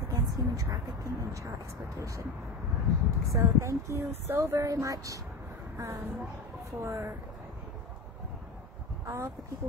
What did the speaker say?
Against Human Trafficking and Child Exploitation. So thank you so very much for all the people.